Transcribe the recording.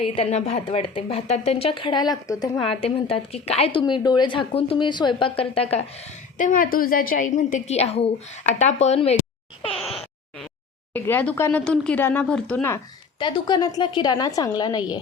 त्यांना भात वाढते. भातात त्यांच्या खडा लागतो. तेव्हा ते म्हणतात की काय तुम्ही डोळे झाकून तुम्ही स्वयंपाक करता का? तेव्हा तुळजाची आई म्हणते की अहो, आता आपण वेगळ्या दुकानातून किराणा भरतो ना, त्या दुकानातला किराणा चांगला नाही आहे.